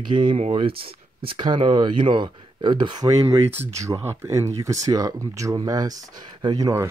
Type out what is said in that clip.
Game, or it's kind of, you know, the frame rates drop and you can see a dramatic, you know, a